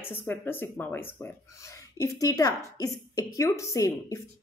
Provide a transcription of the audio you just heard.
X square plus sigma y square. If theta is acute, same. If